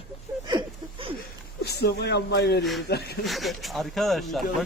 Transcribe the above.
Mustafa yanmayı veriyoruz arkadaşlar. Arkadaşlar.